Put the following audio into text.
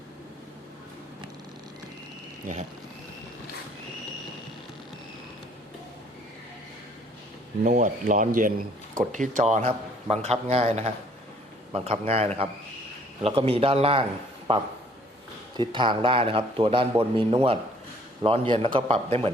นี่ฮะ นวดร้อนเย็นกดที่จอนะครับ บังคับง่ายนะฮะ บังคับง่ายนะครับ แล้วก็มีด้านล่างปรับ ทิศทางได้นะครับ ตัวด้านบนมีนวด ร้อนเย็นแล้วก็ปรับได้เหมือน